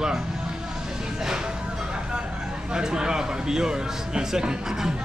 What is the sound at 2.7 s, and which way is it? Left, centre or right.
A man's voice, centre.